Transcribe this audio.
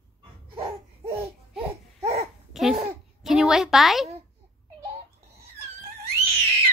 Can you wave bye?